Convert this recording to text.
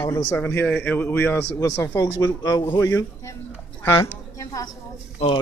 107 here, and we are with some folks. With who are you? Kim. Huh? Kim Possible. Oh,